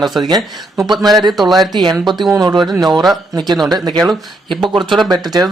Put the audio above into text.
സാധിക്കുന്നത്. 34,983 വോട്ടുമായിട്ട് നോറ നിൽക്കുന്നുണ്ട്. എന്തൊക്കെയാണ് ഇപ്പോൾ കുറച്ചുകൂടെ ബെറ്റർ ചെയ്ത്.